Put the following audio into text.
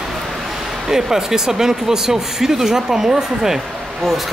E aí, pai, fiquei sabendo que você é o filho do Japa Morfo, velho. Pô, os